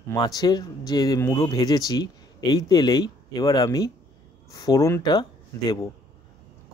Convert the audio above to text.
মাছের যে মুড়ো ভেজেছি এই তেলেই এবার আমি ফোড়নটা দেব।